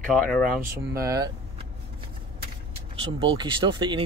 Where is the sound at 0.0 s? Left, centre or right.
Centre.